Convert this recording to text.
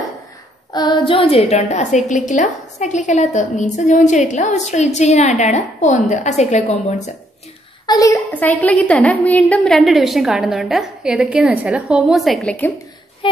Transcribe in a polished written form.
Join ചെയ്തിട്ടുണ്ട്. അസൈക്ലിക്കില്ല, cyclic അല്ലാത്ത means join ചെയ്തിട്ടില്ല, ഒരു സ്ട്രെയിറ്റ് ചെയിൻ ആയിട്ടാണ് പോകുന്നത് അസൈക്ലിക് കോമ്പൗണ്ട്സ്. അതിൽ സൈക്ലിക്കിൽ തന്നെ വീണ്ടും രണ്ട് ഡിവിഷൻ കാണുന്നുണ്ട്. ഏതൊക്കെയാണെന്ന് വെച്ചാൽ ഹോമോസൈക്ലിക്കും.